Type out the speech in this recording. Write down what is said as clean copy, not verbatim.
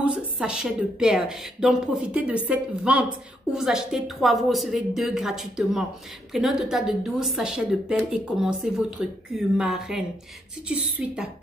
Sachets de perles. Donc, profitez de cette vente où vous achetez 3, vous recevez 2 gratuitement. Prenez un total de 12 sachets de perles et commencez votre cure marraine. Si tu suis ta